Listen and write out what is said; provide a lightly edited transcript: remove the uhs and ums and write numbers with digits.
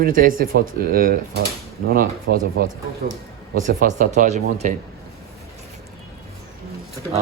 Minuto esse foto, no, photo, photo. Você faz tatuagem ontem.